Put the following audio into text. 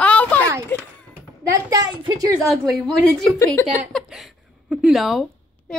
Oh my! That picture is ugly. What did you paint that? No.